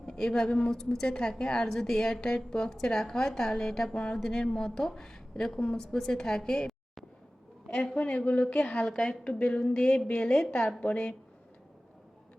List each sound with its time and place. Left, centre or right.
0.0 s a woman's voice: centre
1.0 s a woman's voice: centre
7.7 s a woman's voice: centre